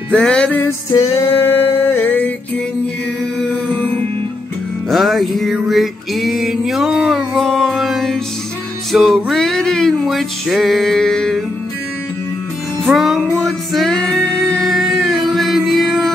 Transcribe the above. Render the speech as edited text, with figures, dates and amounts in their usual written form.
That is taking you. I hear it in your voice, so ridden with shame from what's ailing you.